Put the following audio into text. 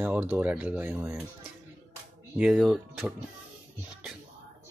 और दो रेड लगाए हुए हैं। ये जो।